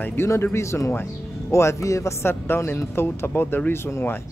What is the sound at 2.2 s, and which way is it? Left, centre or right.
Speech, left.